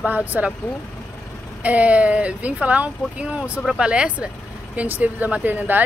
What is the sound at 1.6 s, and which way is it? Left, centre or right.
Speech, right.